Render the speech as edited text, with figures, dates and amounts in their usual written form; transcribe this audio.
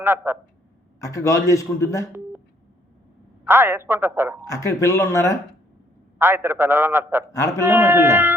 ఉన్నారు సార్. అక్క గాజులు వేసుకుంటుందా? వేసుకుంటా సార్. అక్కకి పిల్లలు ఉన్నారా? ఇద్దరు పిల్లలు ఉన్నారు సార్. ఆడపిల్ల మా పిల్ల?